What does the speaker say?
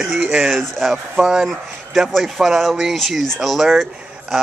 He is fun, definitely fun on a leash. He's alert.